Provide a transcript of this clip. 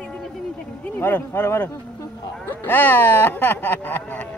मारो मारो मारो।